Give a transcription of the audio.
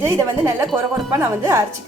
இதை வந்து நல்லா கொர கொரப்பாக நான் வந்து அரைச்சிக்க.